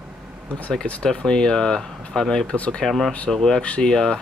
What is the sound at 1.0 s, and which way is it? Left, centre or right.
Speech, left.